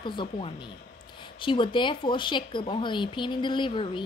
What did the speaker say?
Appointment. She would therefore check up on her impending delivery.